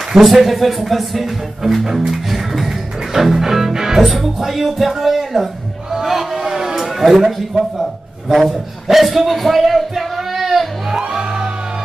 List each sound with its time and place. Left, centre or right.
0.1 s speech: centre
6.4 s a sound: centre
6.8 s a man's voice: centre
11.0 s music: centre